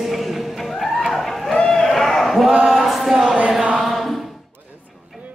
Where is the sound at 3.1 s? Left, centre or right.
Centre.